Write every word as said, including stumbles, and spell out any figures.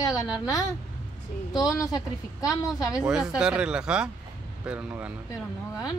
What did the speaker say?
A ganar nada. Sí. Todos nos sacrificamos, a veces hasta Puedes estar relajada, pero no ganar. Pero no gana.